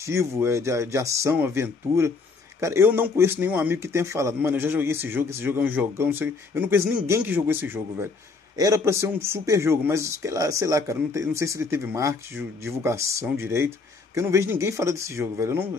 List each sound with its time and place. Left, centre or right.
0.0 s speech: centre